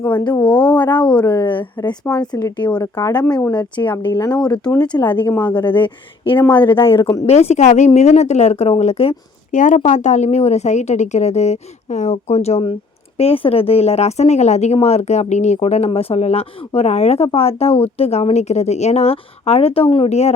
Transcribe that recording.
வந்து ஓவராக ஒரு ரெஸ்பான்சிபிலிட்டி, ஒரு கடமை உணர்ச்சி, அப்படி இல்லைன்னா ஒரு துணிச்சல் அதிகமாகிறது, இந்த மாதிரி தான் இருக்கும். பேசிக்காகவே மிதுனத்தில் இருக்கிறவங்களுக்கு யாரை பார்த்தாலுமே ஒரு சைட் அடிக்கிறது, கொஞ்சம் பேசுகிறது, இல்லை ரசனைகள் அதிகமாக இருக்குது அப்படின்னு கூட நம்ம சொல்லலாம். ஒரு அழகை பார்த்தா உத்து கவனிக்கிறது. ஏன்னா அடுத்தவங்களுடைய